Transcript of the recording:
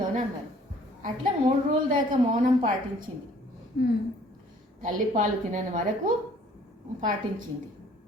అని అన్నారు. అట్లా 3 రోజుల దాకా మౌనం పాటించింది. తల్లిపాలు తినని వరకు పాటించింది.